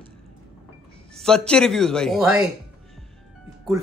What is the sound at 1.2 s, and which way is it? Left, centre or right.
A man's voice, centre.